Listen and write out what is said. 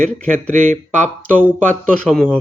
ক্ষেত্রে প্রাপ্ত উপাত্তসমূহ।